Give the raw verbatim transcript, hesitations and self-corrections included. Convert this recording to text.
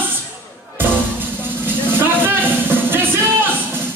Kalktık. Kesiyoruz.